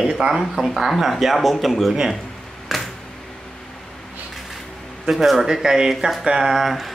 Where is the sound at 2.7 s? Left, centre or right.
Centre.